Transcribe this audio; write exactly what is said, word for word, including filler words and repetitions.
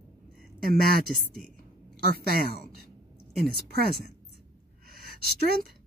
and majesty are found in his presence. Strength